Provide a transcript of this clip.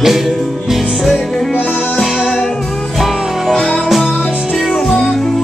Then you said goodbye. I watched you walk.